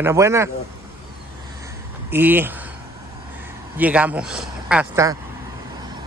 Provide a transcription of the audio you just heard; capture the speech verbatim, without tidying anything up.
Buena, buena. Y llegamos hasta.